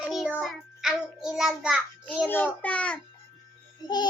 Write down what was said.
Ano ang ilaga iro?